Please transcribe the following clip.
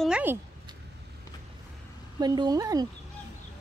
Sungai. Bendungan.